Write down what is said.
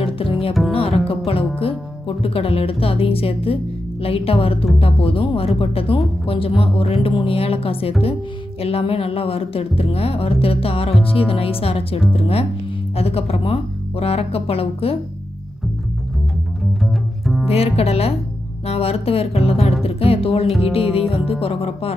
எடுத்துருந்தீங்க அப்படின்னா அரை கப் அளவுக்கு பொட்டுக்கடலை எடுத்து அதையும் சேர்த்து லைட்டாக வறுத்து விட்டால் போதும். வறுபட்டதும் கொஞ்சமாக ஒரு 2-3 ஏலக்காய் சேர்த்து எல்லாமே நல்லா வறுத்து எடுத்துருங்க. வறுத்து எடுத்து ஆற வச்சு இதை நைஸாக அரைச்சி எடுத்துருங்க. அதுக்கப்புறமா ஒரு அரை கப் அளவுக்கு வேர்க்கடலை, நான் வறுத்த வேர்க்கடலை தான் எடுத்திருக்கேன். தோல் நீக்கிட்டு இதையும் வந்து கொர கொரப்பாக.